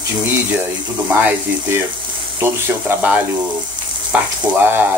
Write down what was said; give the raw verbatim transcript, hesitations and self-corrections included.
De mídia e tudo mais, e ter todo o seu trabalho particular.